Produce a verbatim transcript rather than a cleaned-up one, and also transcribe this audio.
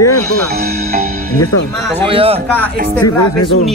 Tiempo. Ya está. Este rap es un